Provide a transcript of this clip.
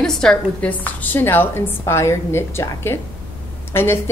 Going to start with this Chanel inspired knit jacket. And the